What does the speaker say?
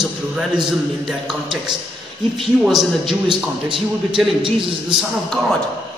Of pluralism in that context. If he was in a Jewish context, he would be telling Jesus is the Son of God.